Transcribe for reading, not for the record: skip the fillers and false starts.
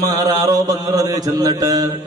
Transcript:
ആറോ ಬಂದ್ರದು ചെന്നിട്ട്.